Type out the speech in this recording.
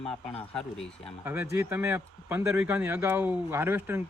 પણ સારું રહે છે આમાં. હવે જે તમે 15 વીઘાની અગાઉ હાર્વેસ્ટિંગ.